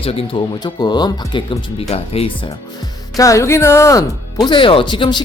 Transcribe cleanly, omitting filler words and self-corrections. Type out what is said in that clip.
적인 도움을 조금 받게끔 준비가 돼 있어요. 자, 여기는 보세요. 지금.